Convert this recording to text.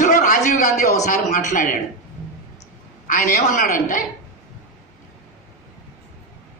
రాజీవ్ గాంధీ ఒకసారి మాట్లాడాడు. ఆయన ఏమన్నాడంటే,